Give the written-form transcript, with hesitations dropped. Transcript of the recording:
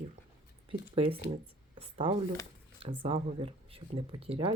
Підписниць ставлю заговір, щоб не потеряти.